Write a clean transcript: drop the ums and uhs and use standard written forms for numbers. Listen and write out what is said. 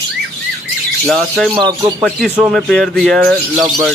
Last time आपको 2500 में pair दिया है लव बर्ड।